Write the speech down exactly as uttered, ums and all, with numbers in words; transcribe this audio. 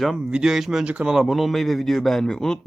Videoya geçmeden önce kanala abone olmayı ve videoyu beğenmeyi unutmayın.